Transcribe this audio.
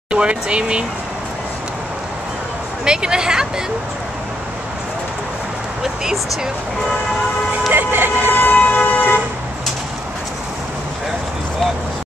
Words, Amy? Making it happen with these two.